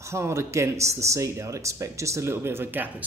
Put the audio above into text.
Hard against the seat there. I'd expect just a little bit of a gap.